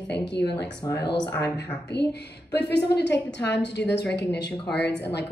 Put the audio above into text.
Thank you and like smiles, I'm happy. But for someone to take the time to do those recognition cards and like